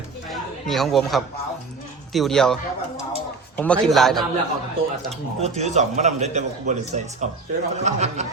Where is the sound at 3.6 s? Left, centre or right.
Centre.